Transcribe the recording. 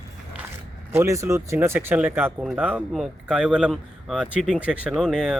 పోలీసులు చిన్న సెక్షన్లే కాకుండా కేవలం చీటింగ్ సెక్షను,